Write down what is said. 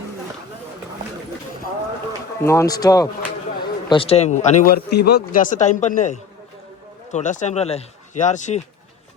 Non stop first time. आणि वरती बघ, जास्त टाइम पण नाही, थोडाच टाइम राहिलाय यारशी.